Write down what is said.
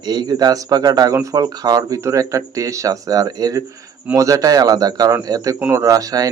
এই গাছ পাকা ড্রাগন ফল খাওয়ার ভিতরে একটা টেস্ট আছে আর এর মজাটাই আলাদা, কারণ এতে কোনো রাসায়নিক।